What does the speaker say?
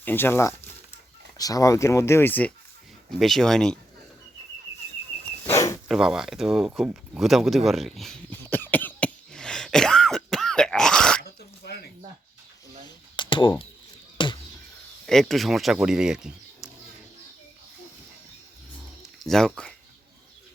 ইনশাল্লাহ স্বাভাবিকের মধ্যে হয়েছে, বেশি হয়নি। বাবা, এ তো খুব গুতাগুতি করে রে। ও একটু সমস্যা করিবে আর কি। যাই হোক।